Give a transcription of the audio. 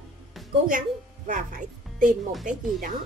cố gắng và phải tìm một cái gì đó.